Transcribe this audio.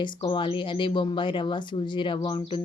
వేసుకోవాలి. అదే బొంబాయి రవ్వ, సూజీ రవ్వ ఉంటుంది.